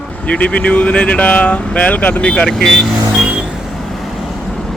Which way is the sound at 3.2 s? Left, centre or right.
Centre.